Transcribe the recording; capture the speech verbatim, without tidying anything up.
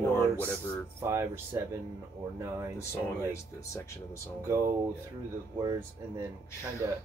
On whatever five or seven or nine the song and, like, is, the section of the song. Yeah. Go through the words and then kind of.